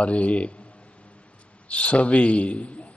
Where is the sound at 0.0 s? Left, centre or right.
Left.